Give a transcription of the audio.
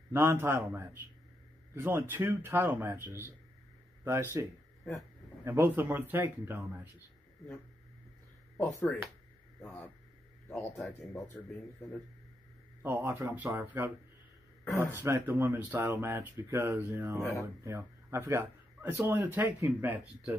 Non-title match. There's only two title matches that I see. Yeah. And both of them are the tag team title matches. Yep. Well, three. All tag team belts are being defended. Oh, I forgot. I'm sorry. I forgot about the SmackDown Women's title match because, you know, I forgot. It's only the tag team match.